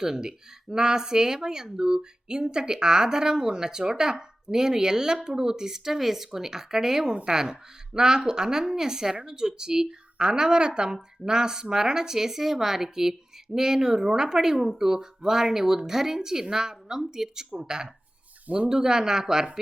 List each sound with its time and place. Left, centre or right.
0.0 s a woman's voice: right